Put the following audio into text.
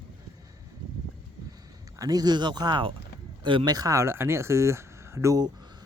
อันนี้คือคร่าวๆ เออไม่คร่าวแล้ว อันนี้คือดู